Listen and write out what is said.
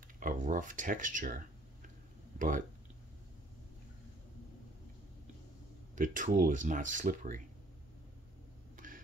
A rough texture, but the tool is not slippery.